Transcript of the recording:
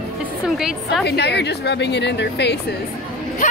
This is some great stuff. Okay, now you're just rubbing it in their faces.